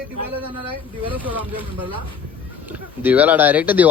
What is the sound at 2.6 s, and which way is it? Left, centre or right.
Speech, centre.